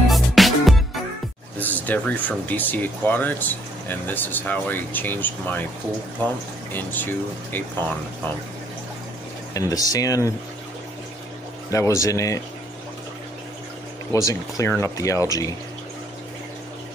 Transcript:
This is Devery from DC Aquatics, and this is how I changed my pool pump into a pond pump. And the sand that was in it wasn't clearing up the algae.